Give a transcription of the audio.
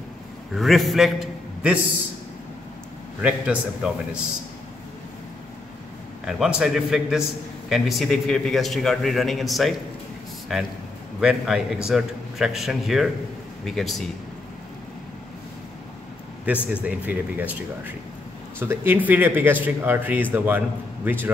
Reflect this rectus abdominis. And once I reflect this, can we see the inferior epigastric artery running inside? And when I exert traction here, we can see this is the inferior epigastric artery. So the inferior epigastric artery is the one which